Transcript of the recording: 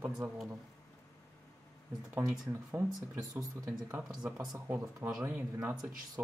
Под заводом. Из дополнительных функций присутствует индикатор запаса хода в положении 12 часов.